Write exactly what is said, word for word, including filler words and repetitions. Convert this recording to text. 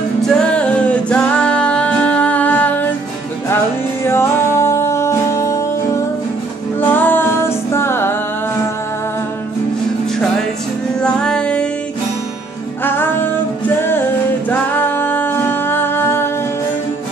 After dark, but are we all lost star? Try to like after dark.